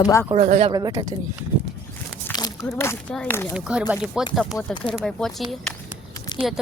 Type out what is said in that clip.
બાકડો તો આપણે બેઠા હતા નહીં, ઘર બાજુ ચાલી, ઘર બાજુ પહોંચતા પહોંચતા ઘર બાજુ પહોંચીએ. તે.